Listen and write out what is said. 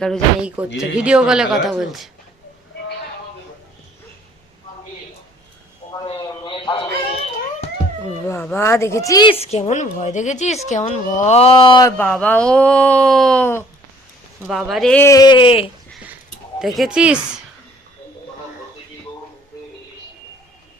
কারো জানি এই করছে, ভিডিও কলে কথা বলছে। বাবা দেখেছিস কেমন ভয়, দেখেছিস কেমন ভয়, বাবা ও বাবা রে, দেখেছিস?